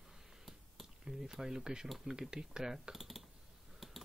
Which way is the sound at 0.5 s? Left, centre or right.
Centre.